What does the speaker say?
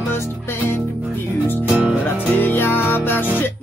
Must have been confused, but I tell ya about shit.